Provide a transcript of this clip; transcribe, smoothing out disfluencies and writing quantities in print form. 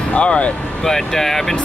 All right. But I've been